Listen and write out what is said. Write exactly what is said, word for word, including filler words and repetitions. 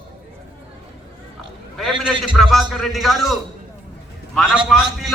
వేమిరెడ్డి ప్రభాకర్ రెడ్డి గారు మన పార్టీలో.